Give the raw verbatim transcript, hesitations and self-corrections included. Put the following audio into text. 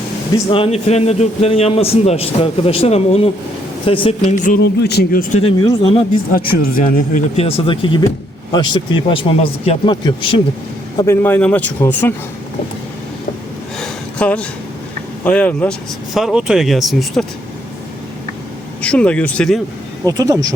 Biz ani frenle dörtlerin yanmasını da açtık arkadaşlar ama onu test etmeniz zor olduğu için gösteremiyoruz ama biz açıyoruz yani öyle piyasadaki gibi açtık deyip açmamazlık yapmak yok. Şimdi ha benim aynam açık olsun. Kar ayarlar. Far otoya gelsin üstad. Şunu da göstereyim. Otoda mı şu an?